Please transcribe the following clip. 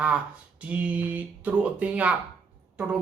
ဒီသူတို့အသင်းကတော်တော်